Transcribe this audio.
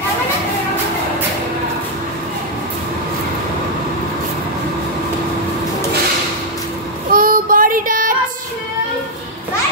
Oh, body touch.